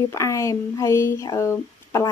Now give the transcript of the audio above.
ផ្អែមហើយ។ បន្លែ។